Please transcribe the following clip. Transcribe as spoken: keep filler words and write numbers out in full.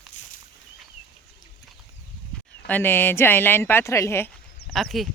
અને જ્યાં લાઈન પાથરેલ હે આખી.